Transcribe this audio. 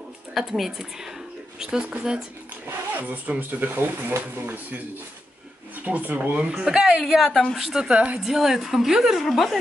Отметить. Что сказать? За стоимость этой халупы можно было съездить в Турцию в all inclusive. Пока Илья там что-то делает в компьютере, работает.